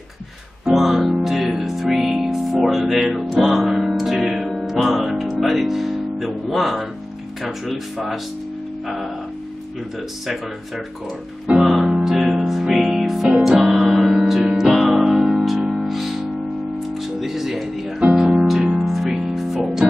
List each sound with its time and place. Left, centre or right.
0.7 s speech: centre
1.2 s music: centre
7.4 s speech: centre
11.6 s music: centre